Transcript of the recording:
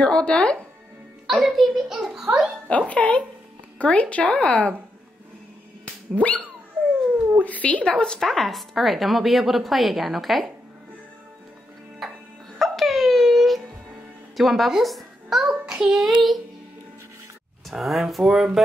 You're all done? Other people in the party? Okay. Great job. Woo! See, that was fast. All right, then we'll be able to play again, okay? Okay. Do you want bubbles? Okay. Time for a